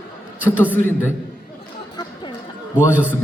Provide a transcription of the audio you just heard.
챕터 3인데 뭐 하셨습니까?